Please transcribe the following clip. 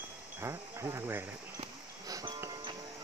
Đó, ảnh đang về đấy.